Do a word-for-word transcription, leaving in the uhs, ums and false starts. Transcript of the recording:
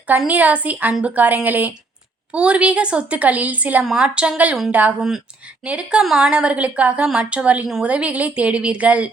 கன்னிராசி அன்புக்காரங்களே, பூர்வீக சொத்துக்களில் சில மாற்றங்கள் உண்டாகும். நெருக்கமானவர்களுக்காக மற்றவர்களின் உதவிகளை தேடுவீர்கள்.